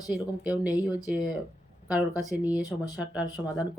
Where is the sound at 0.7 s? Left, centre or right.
Centre.